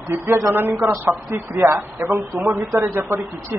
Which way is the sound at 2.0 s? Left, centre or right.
Right.